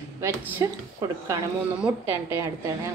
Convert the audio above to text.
വെച്ച് കൊടുക്കുകയാണ്. 3 മുട്ട ഞാൻ എടുത്താണ്.